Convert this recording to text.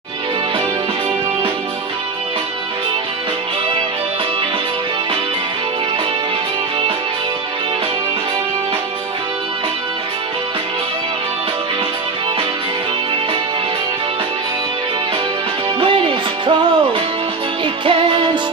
When it's cold, it can.